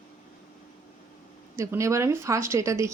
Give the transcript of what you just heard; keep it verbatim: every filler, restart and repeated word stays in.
দেখুন, এবার আমি ফার্স্ট এটা দেখি।